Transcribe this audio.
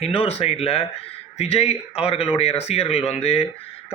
இன்னொரு சைடில் விஜய் அவர்களுடைய ரசிகர்கள் வந்து.